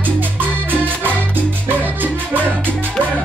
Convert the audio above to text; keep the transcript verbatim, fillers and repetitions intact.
Ah, ea, ea, ea.